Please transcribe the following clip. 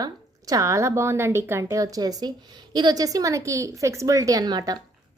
చాలా బాగుందండి కంటే వచ్చేసి. ఇది వచ్చేసి మనకి ఫ్లెక్సిబిలిటీ అనమాట.